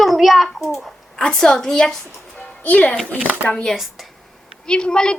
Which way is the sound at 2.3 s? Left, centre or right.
Left.